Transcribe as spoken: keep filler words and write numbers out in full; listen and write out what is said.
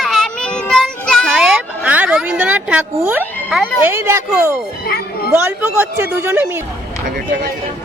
Hamilton সাহেব আর রবীন্দ্রনাথ ঠাকুর, এই দেখো গল্প করছে দুজনে মিলে।